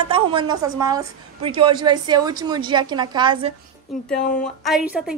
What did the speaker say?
Tá arrumando nossas malas, porque hoje vai ser o último dia aqui na casa. Então a gente tá